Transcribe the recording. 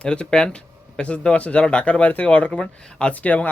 এটা হচ্ছে pant, passage দেওয়া আছে। যারা ঢাকার বাইরে থেকে অর্ডার করবেন আজকে এবং